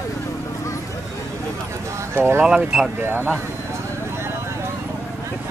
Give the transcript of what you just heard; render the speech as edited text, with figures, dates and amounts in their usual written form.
ڈھول والا وی تھک گیا نا۔